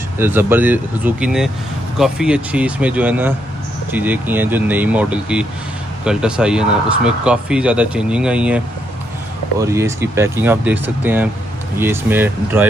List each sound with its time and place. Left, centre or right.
0.2 s speech: centre